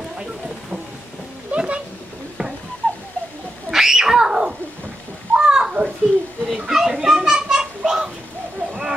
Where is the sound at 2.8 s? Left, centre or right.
Left.